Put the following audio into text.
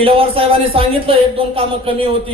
इलवार साहेबांनी सांगितलं एक दोन कामं कमी होती.